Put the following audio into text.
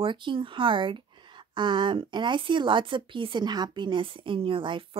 Working hard. And I see lots of peace and happiness in your life.